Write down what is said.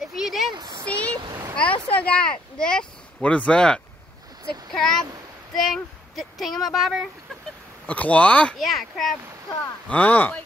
If you didn't see, I also got this. What is that? It's a crab thing, thingamabobber. A claw? Yeah, crab claw. Ah.